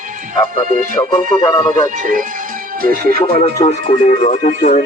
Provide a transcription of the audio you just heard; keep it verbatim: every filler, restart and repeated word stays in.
আপনাদের সকলকে জানানো যাচ্ছে যে শিশু মালঞ্চ স্কুলের রজত জয়ন্তী।